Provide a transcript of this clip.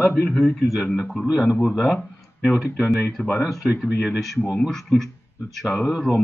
Bir höyük üzerinde kurulu. Yani burada Neolitik dönemden itibaren sürekli bir yerleşim olmuş. Tunç Çağı, Roma.